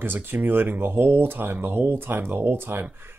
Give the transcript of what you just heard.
Is accumulating the whole time, the whole time, the whole time.